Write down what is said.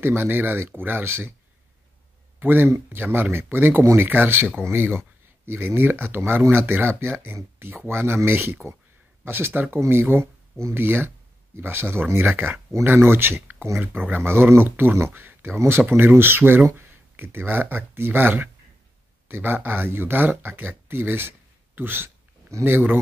Manera de curarse, pueden llamarme, pueden comunicarse conmigo y venir a tomar una terapia en Tijuana, México. Vas a estar conmigo un día y vas a dormir acá, una noche, con el programador nocturno. Te vamos a poner un suero que te va a activar, te va a ayudar a que actives tus